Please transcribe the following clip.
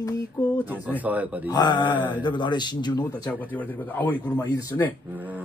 に行こうってやつね。なんか爽やかでいいね。はい。だけどあれ真珠の歌ちゃうかって言われてるけど、青い車いいですよね。うん。